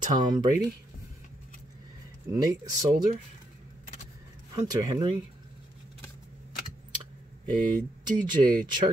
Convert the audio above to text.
Tom Brady, Nate Solder, Hunter Henry, a DJ.